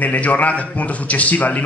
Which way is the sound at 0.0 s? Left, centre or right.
Left.